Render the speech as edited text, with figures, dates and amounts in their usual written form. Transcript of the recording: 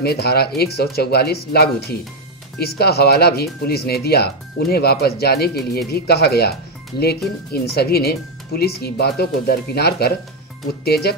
में धारा 144 लागू थी। इसका हवाला भी पुलिस ने दिया। उन्हें वापस जाने के लिए भी कहा गया, लेकिन इन सभी ने पुलिस की बातों को दरकिनार कर उत्तेजक।